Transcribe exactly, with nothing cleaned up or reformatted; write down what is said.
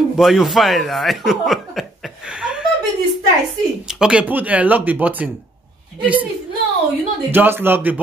But you fine, right? I not be this style. See. Okay, put uh, lock the button. Even if no, you know they just lock the button.